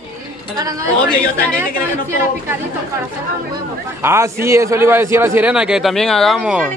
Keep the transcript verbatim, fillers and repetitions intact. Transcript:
Para no Obvio, yo también que creo que no puedo. Picadito para hacer con huevo. Ah, sí, eso le iba a decir a la sirena, que también hagamos.